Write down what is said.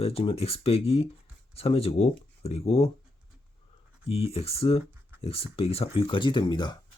빼주면 x 빼기 3의 제곱 그리고 2x x 빼기 3 여기까지 됩니다.